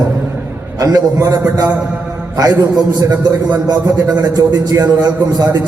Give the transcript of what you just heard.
അന്ന് ബഹുമാനപ്പെട്ട ഖായിദുൽ ഖൗം സയ്യിദ് അബ്ദുറഹ്മാൻ ബാഫഖി തങ്ങളെ ചോദ്യം ചെയ്യാൻ ഒരാൾക്കും സാധിച്ചു.